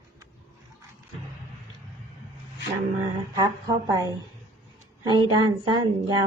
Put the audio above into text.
นำมาพับเข้าไป ให้ด้านสั้นยาว